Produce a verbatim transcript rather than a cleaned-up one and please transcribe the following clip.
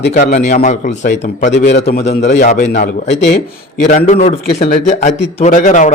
అధికారుల నియామకాలు సైతం పదివేల తొమ్మిది వందల యాభై నాలుగు. అయితే ఈ రెండు నోటిఫికేషన్లు అయితే అతి త్వరగా రావడం.